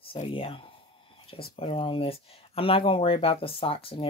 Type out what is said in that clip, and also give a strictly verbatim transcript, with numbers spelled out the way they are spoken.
So yeah, just put her on this. I'm not gonna worry about the socks and